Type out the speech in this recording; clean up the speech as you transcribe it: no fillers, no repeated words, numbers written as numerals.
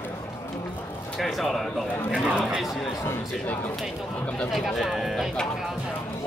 跟住之後兩度，跟住 case 你需唔需要？咁就。